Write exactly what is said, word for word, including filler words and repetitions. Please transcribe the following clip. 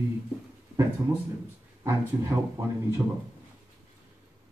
Better Muslims and to help one and each other.